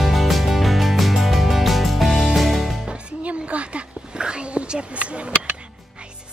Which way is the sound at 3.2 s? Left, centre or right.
Right.